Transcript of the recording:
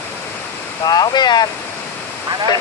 สองเปลี่ยน เป็น